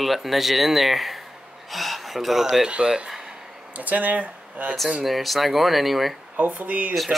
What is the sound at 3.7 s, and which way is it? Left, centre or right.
Speech, right.